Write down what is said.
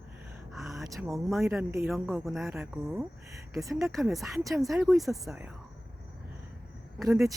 아, 참 엉망이라는 게 이런 거구나라고 이렇게 생각하면서 한참 살고 있었어요. 그런데